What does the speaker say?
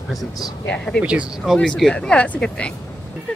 Presence. Yeah, heavy which is always good. Yeah, that's a good thing.